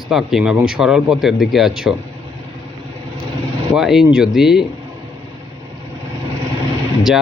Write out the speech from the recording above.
মুস্তাকিম, এবং সরল পথের দিকে আছো। ওয়া ইন, যদি।